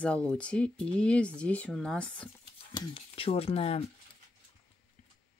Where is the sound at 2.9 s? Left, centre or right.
Left.